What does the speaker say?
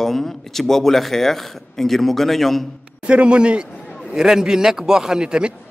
Ci boobu la xeex ngir mu gën a ñoŋ. Cérémonie ren bi nekk boo xam ni tamit.